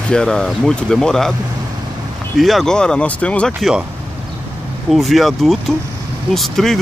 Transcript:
Que era muito demorado. E agora nós temos aqui, ó, o viaduto, os trilhos.